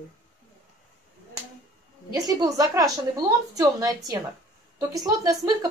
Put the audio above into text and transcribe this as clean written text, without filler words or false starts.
Если был закрашенный блонд в темный оттенок, то кислотная смывка